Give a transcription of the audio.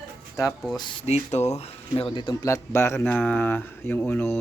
Tapos dito, meron ditong flat bar na yung uno.